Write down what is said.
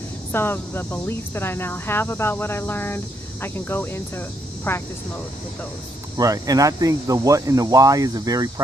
Some of the beliefs that I now have about what I learned, I can go into practice mode with those. Right. And I think the what and the why is a very